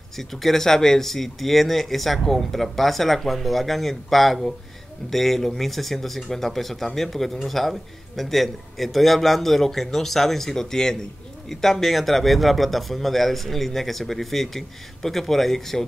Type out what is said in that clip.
Si tú quieres saber si tiene esa compra, pásala cuando hagan el pago de los 1.650 pesos también, porque tú no sabes, ¿me entiendes? Estoy hablando de los que no saben si lo tienen. Y también a través de la plataforma de ADEX en línea que se verifiquen, porque por ahí se